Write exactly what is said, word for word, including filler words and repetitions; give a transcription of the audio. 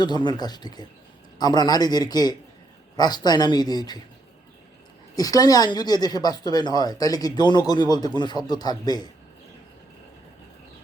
ধর্মের কাছ থেকে। আমরা নারীদেরকে রাস্তায় নামিয়ে দিয়েছি। ইসলামী আইন যদি এদেশে বাস্তবায়ন হয়, তাহলে কি যৌনকর্মী বলতে কোনো শব্দ থাকবে?